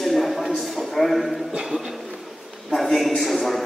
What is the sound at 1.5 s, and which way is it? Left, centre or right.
Music, centre.